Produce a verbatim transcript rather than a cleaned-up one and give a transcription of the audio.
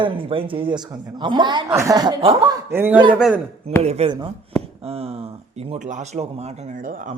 నీ పైన చేయి చేసుకుంది నేను. నేను ఇంకోటి చెప్పేది నువ్వు ఇంకోటి చెప్పేది నువ్వు. ఆ, ఇంకోటి లాస్ట్లో ఒక మాట అన్నాడు. ఆ.